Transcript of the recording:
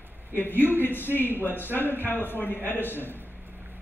If you could see what Southern California Edison